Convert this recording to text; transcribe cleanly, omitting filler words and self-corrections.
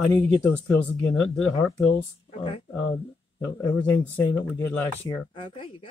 I need to get those pills again, the heart pills. Okay. Everything the same that we did last year. Okay, you got.